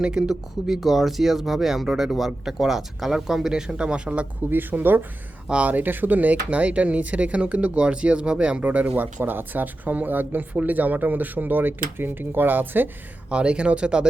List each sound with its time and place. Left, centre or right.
0.0 s speech: centre
0.8 s speech: centre; by 4.3 s right
4.4 s speech: right
5.5 s speech: right
5.7 s speech: right
13.3 s speech: right